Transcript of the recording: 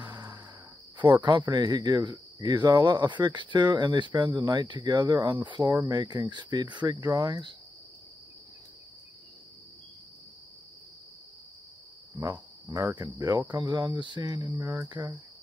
For company, he gives Gisela a fix too, and they spend the night together on the floor making Speed Freak drawings. Well, American Bill comes on the scene in Marrakesh.